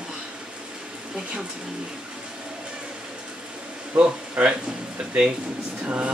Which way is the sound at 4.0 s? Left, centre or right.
Right.